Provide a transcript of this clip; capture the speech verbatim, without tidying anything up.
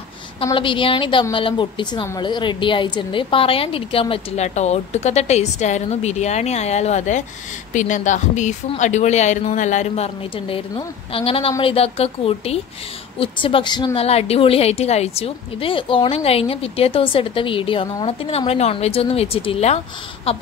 നമ്മളെ ബിരിയാണി ദമ്മെല്ലാം പൊട്ടിച്ച് നമ്മൾ റെഡി ആയിട്ടുണ്ട്. പറയാണ്ടിരിക്കാൻ പറ്റില്ല കേട്ടോ, ഒട്ടുക്കത്തെ ടേസ്റ്റ് ആയിരുന്നു ബിരിയാണി ആയാലും അതെ. പിന്നെന്താ ബീഫും അടിപൊളിയായിരുന്നു എന്ന് എല്ലാവരും പറഞ്ഞിട്ടുണ്ടായിരുന്നു. അങ്ങനെ നമ്മൾ ഇതൊക്കെ കൂട്ടി ഉച്ചഭക്ഷണം നല്ല അടിപൊളിയായിട്ട് കഴിച്ചു. ഇത് ഓണം കഴിഞ്ഞ് പിറ്റേ ദിവസം എടുത്ത വീഡിയോ ആണ്. ഓണത്തിന് നമ്മൾ നോൺ വെജ് ഒന്നും വെച്ചിട്ടില്ല. അപ്പോൾ.